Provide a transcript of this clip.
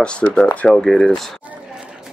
Busted that tailgate is.